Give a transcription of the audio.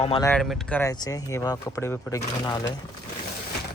मला ॲडमिट करायचे. हे बा, कपडे बिपडे घेऊन आलोय.